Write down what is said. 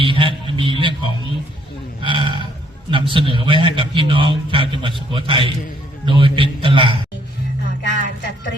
ฮะมีเรื่องของ นำเสนอไว้ให้กับพี่น้องชาวจังหวัดสุโขทัยโดยเป็นตลาด การจัดเตรี